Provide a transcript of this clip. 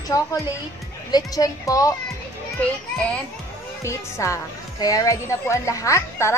Chocolate, lechon po, cake, and pizza. Kaya ready na po ang lahat. Tara!